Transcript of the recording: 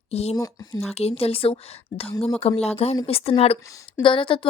ఏమో నాకేం తెలుసు, దొంగ ముఖంలాగా అనిపిస్తున్నాడు. దొరతత్వం.